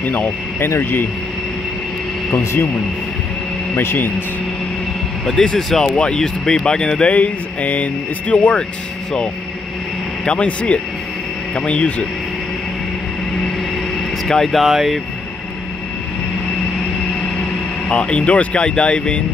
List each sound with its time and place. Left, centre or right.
0.0 s speech: left
0.7 s speech: left
3.7 s speech: left
5.2 s speech: centre
5.9 s speech: left
7.1 s speech: left
10.2 s speech: left
13.9 s vehicle: centre
14.6 s speech: centre
17.8 s speech: left